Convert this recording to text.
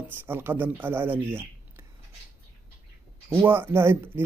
القدم العالمية. هو لاعب.